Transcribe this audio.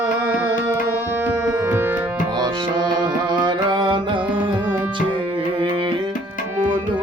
ভাষাহারা নাচে মন।